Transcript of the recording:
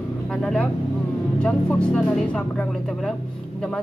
அதனால் junk foods தான் நிறைய சாப்பிட்றாங்களே தவிர இந்த மாதிரி.